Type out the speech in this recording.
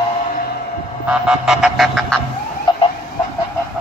(no speech)